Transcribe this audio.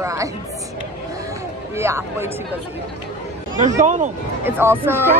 Rides. Yeah, way too busy. There's Donald. It's also